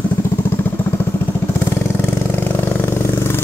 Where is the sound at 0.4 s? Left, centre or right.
Left.